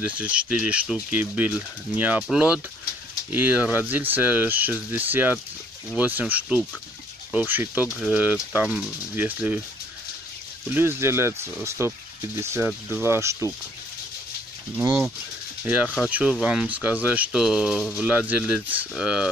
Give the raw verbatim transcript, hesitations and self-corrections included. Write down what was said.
Четыре штуки был неоплод и родился шестьдесят восемь штук. Общий итог там, если плюс делать, сто пятьдесят два штук. Ну, я хочу вам сказать, что владелец э,